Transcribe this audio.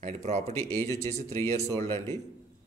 And property age వచ్చేసి 3 years old అండి.